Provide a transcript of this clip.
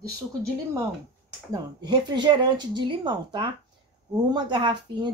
De suco de limão. Não, refrigerante de limão, tá? Uma garrafinha.